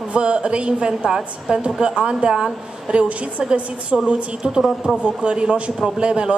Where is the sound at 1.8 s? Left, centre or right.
Right.